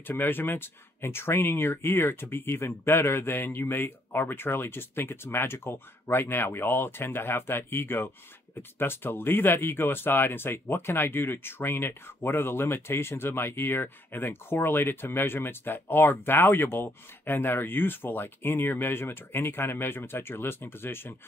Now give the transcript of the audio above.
To measurements and training your ear to be even better than you may arbitrarily just think it's magical right now. We all tend to have that ego. It's best to leave that ego aside and say, what can I do to train it? What are the limitations of my ear? And then correlate it to measurements that are valuable and that are useful, like in-ear measurements or any kind of measurements at your listening position.